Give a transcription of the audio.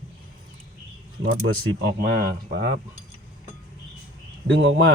น็อตเบอร์ 10 ออกมาปั๊บ ดึงออกมา